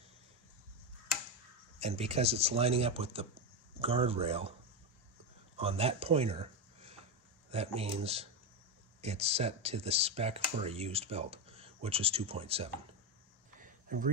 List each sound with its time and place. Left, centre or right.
1.8 s speech: centre
5.6 s speech: centre
13.6 s a sound: right